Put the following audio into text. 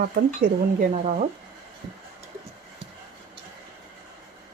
आपण फिरवून घेणार आहोत.